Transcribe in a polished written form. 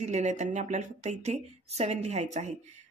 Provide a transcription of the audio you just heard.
दिलेलं आहे त्यांनी, आपल्याला फक्त इथे 7 लिहायचं आहे.